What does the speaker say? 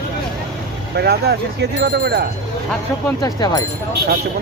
ভাই, রাজা হাঁসের কেজি কত করে? 750 টাকা ভাই। 750।